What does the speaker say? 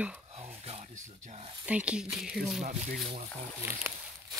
Oh God, this is a giant. Thank you, dear This might be bigger than what I thought it was.